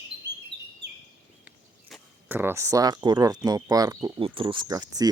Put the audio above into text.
Краса курортного парку у Трускавці.